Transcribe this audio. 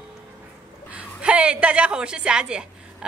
嘿，大家好，我是霞姐。